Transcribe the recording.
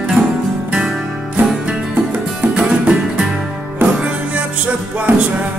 Obroń mnie przed płaczem.